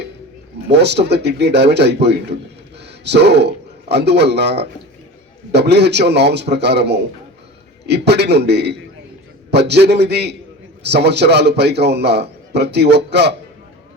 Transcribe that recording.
Most of the kidney damage అయిపోయి ఉంటుంది. So అందువలన WHO norms ప్రకారము ఇప్పటి నుండి 18 సంవత్సరాలు పైగా ఉన్న ప్రతి ఒక్క